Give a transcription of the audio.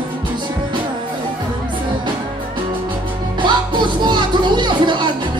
Back push more to the way for the hand.